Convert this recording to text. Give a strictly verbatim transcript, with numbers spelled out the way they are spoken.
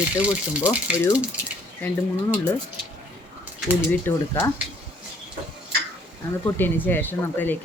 ഇട്ട് പൊട്ടുമ്പോൾ ഒരു രണ്ട് മൂന്ന് നുള്ള് ഉലുവ ഇട്ട് കൊടുക്കുക. അത് പൊട്ടിയതിന് ശേഷം നമുക്കതിലേക്ക്.